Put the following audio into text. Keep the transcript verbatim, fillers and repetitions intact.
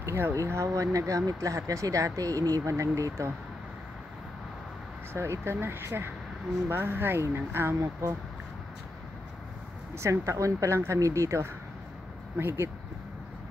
Ihaw-ihawan na gamit lahat kasi dati iniiwan lang dito. So ito na siya, ang bahay ng amo ko. Isang taon pa lang kami dito. Mahigit.